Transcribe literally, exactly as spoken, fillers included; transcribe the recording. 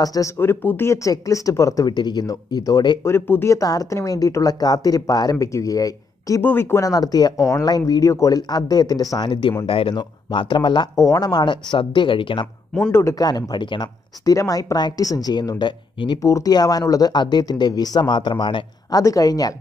Blasters ഒരു പുതിയ check list പുറത്തുവിട്ടിരിക്കുന്നു. ഇതോടെ ഒരു പുതിയ താരത്തിന് വേണ്ടിയിട്ടുള്ള കാത്തിരിപ്പ് ആരംഭിക്കുകയായി. കിബു വിക്കൂന നടത്തിയ ഓൺലൈൻ വീഡിയോ കോളിൽ അദ്ദേഹത്തിന്റെ സാന്നിധ്യമുണ്ടായിരുന്നു. മാത്രമല്ല, ഓണമാണ്, സദ്യ കഴിക്കണം, മുണ്ടുടുക്കാനും പഠിക്കണം, സ്ഥിരമായി പ്രാക്ടീസും ചെയ്യുന്നുണ്ട്. ഇനി പൂർത്തിയാവാനുള്ളത് അദ്ദേഹത്തിന്റെ വിസ മാത്രമാണ്. അത് കഴിഞ്ഞാൽ.